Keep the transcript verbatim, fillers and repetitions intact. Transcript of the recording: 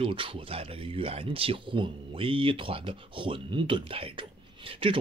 就处在这个元气混为一团的混沌态中。这种。